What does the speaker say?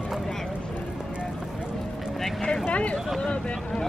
They said it was a little bit.